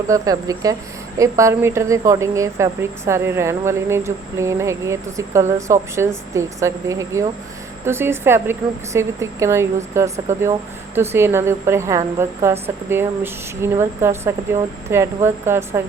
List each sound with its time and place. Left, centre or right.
0.1 s a woman's voice: centre